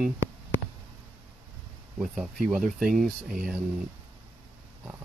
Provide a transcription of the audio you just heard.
With a few other things, and